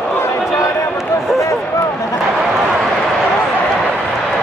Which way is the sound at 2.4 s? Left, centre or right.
Centre.